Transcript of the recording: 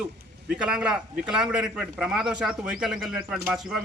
వికలాంగుడైనటువంటి ప్రమాదవశాత్తు వైకల్యం కలిగినటువంటి మా శివ.